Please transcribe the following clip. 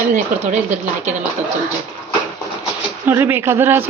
ಹಾಕೊಡ್ತಾಳೆ ಇಲ್ದ್ರ ನಾ ಹಾಕಿದೆ ಮತ್ತೆ ಚಮಚ. ನೋಡ್ರಿ, ಬೇಕಾದ್ರೆ.